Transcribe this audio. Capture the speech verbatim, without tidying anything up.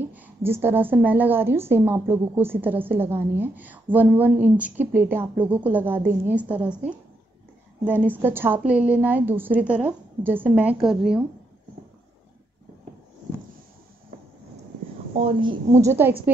जिस तरह से मैं लगा रही हूँ सेम आप लोगों को उसी तरह से लगानी है। One one inch की प्लेटें आप लोगों को लगा देनी है इस तरह से। Then इसका छाप ले लेना है दूसरी तरफ, जैसे मैं कर रही हूँ। और मुझे तो एक्सपीरियंस।